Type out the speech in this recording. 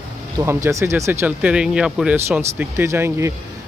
तो हम जैसे जैसे चलते रहेंगे आपको रेस्टोरेंट्स दिखते जाएंगे।